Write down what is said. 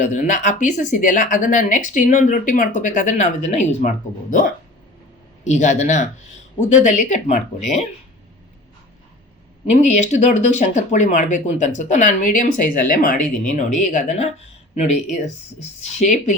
ಇರೋದ್ರಿಂದ ಆ ಪೀಸಸ್ ಇದೆಯಲ್ಲ, ಅದನ್ನು ನೆಕ್ಸ್ಟ್ ಇನ್ನೊಂದು ರೊಟ್ಟಿ ಮಾಡ್ಕೋಬೇಕಾದ್ರೆ ನಾವು ಇದನ್ನು ಯೂಸ್ ಮಾಡ್ಕೋಬೋದು. ಈಗ ಅದನ್ನು ಉದ್ದದಲ್ಲಿ ಕಟ್ ಮಾಡ್ಕೊಳ್ಳಿ. ನಿಮಗೆ ಎಷ್ಟು ದೊಡ್ಡದು ಶಂಕರ್ಪೋಳಿ ಮಾಡಬೇಕು ಅಂತ ಅನ್ಸುತ್ತೋ, ನಾನು ಮೀಡಿಯಮ್ ಸೈಜಲ್ಲೇ ಮಾಡಿದ್ದೀನಿ ನೋಡಿ. ಈಗ ಅದನ್ನು ನೋಡಿ, ಶೇಪ್.